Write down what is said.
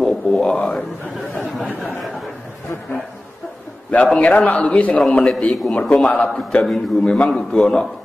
Opo wae. Lah, Pangeran maklumi sing 2 menit iku mergo malah budda minhu, memang kudu ana.